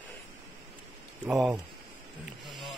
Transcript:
Oh.